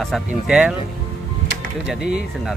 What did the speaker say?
Kasat Intel itu jadi.